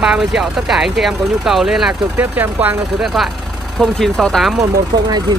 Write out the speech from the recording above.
30 triệu. Tất cả anh chị em có nhu cầu liên lạc trực tiếp cho em Quang theo số điện thoại 0968 110 299.